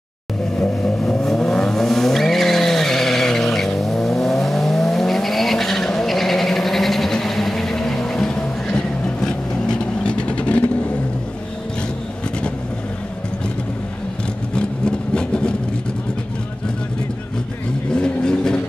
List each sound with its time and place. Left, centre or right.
0.6 s vehicle: centre
14.5 s vehicle: centre
17.9 s vehicle: centre